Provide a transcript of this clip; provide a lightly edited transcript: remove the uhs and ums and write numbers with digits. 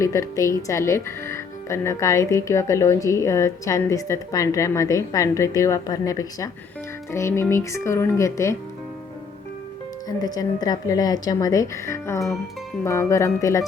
तर तेही चालेल, पण काळे तीळ किंवा कलोंजी छान दिसतात पांढऱ्यामध्ये, पांढरे तीळ वापरण्यापेक्षा. तर हे मी मिक्स करून घेते आणि त्याच्यानंतर आपल्याला ह्याच्यामध्ये गरम तेलाचं.